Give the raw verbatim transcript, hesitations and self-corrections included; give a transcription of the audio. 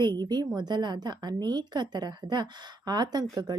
ಇವೇ ಮೊದಲಾದ ಅನೇಕ ತರಹದ ಆತಂಕಗಳು.